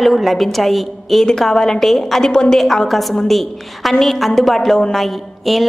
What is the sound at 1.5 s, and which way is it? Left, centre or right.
A woman's voice, centre.